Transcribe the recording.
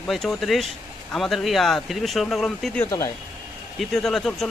1/34। আমাদের three piece শোরুমটা করলাম তৃতীয় তলায়, তৃতীয় তলায় চলে।